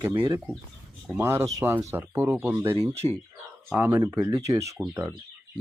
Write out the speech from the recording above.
మేరకు కుమారస్వామి సర్పరూపం ధరించి ఆమెను పెళ్లి చేసుకుంటాడు.